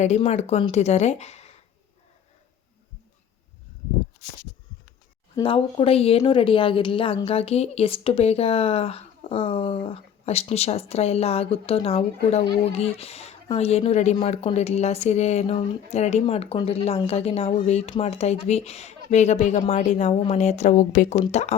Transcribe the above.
Ready ಮಾಡ್ಕೊತಿದ್ದಾರೆ. ನಾವು ಕೂಡ ಏನೂ ರೆಡಿ ಆಗಿರಲಿಲ್ಲ. ಹಂಗಾಗಿ ಎಷ್ಟು ಬೇಗ ಅರ್ಶಿನ ಶಾಸ್ತ್ರ ಎಲ್ಲ ಆಗುತ್ತೋ ನಾವು ಕೂಡ ಹೋಗಿ ಏನೂ ರೆಡಿ ಮಾಡ್ಕೊಂಡಿರಲಿಲ್ಲ, ಸೀರೆ ಏನೂ ರೆಡಿ ಮಾಡ್ಕೊಂಡಿರಲಿಲ್ಲ. ಹಂಗಾಗಿ ನಾವು ವೆಯ್ಟ್ ಮಾಡ್ತಾಯಿದ್ವಿ, ಬೇಗ ಬೇಗ ಮಾಡಿ ನಾವು ಮನೆ ಹತ್ರ ಹೋಗಬೇಕು ಅಂತ.